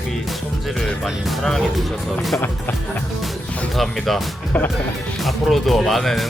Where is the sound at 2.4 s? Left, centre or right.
Left.